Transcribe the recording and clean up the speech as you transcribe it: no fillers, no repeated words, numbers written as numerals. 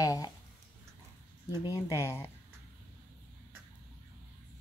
Bad. You're being bad.